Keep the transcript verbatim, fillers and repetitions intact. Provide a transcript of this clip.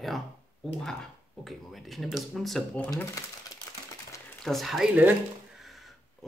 Ja, oha. Okay, Moment, ich nehme das Unzerbrochene. Das Heile.